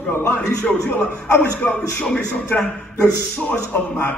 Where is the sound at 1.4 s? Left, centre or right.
Left.